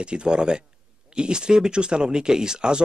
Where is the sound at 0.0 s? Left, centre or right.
Right.